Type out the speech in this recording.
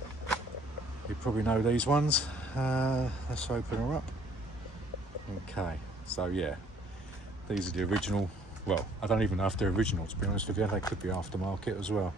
You probably know these ones. Let's open her up. Okay, so yeah, these are the original. Well, I don't even know if they're original, to be honest with you. They could be aftermarket as well.